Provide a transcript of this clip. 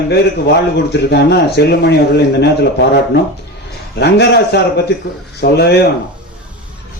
பேருக்கு வாழ்வு கொடுத்துருக்காங்கன்னா செல்லுமணி அவர்களை இந்த நேரத்தில் பாராட்டணும். ரங்கராஜ் சாரை பற்றி சொல்லவே வேணாம்.